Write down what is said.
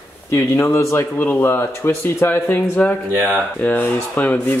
Dude, you know those like little twisty tie things, Zach? Yeah. Yeah, he's playing with these.